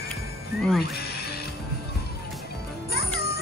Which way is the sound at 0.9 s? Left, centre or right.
Left.